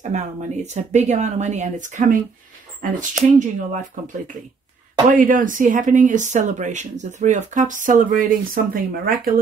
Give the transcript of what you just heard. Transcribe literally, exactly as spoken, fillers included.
Amount of money. It's a big amount of money, and it's coming, and it's changing your life completely. What you don't see happening is celebrations. The Three of Cups, celebrating something miraculous.